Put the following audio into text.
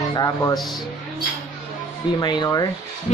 Tapos B minor.